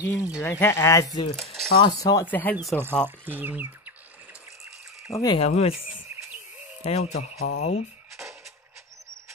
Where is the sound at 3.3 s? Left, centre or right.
Right.